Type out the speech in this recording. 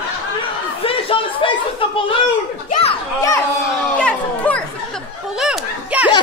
Finish on his face with the balloon! Yeah, yes, yes, of course, the balloon, yes.